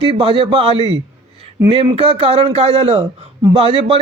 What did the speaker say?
ती भाजपा आली. नेमकं कारण काय झालं? भाजपाने.